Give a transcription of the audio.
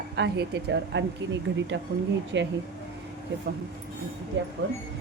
आहे त्याच्यावर आणखीन एक घडी टाकून घ्यायची आहे. हे पहा, इथे आपण.